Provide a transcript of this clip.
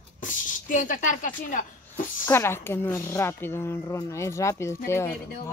Tienen que estar casi. Cara, que no es rápido, don Rona, es rápido usted.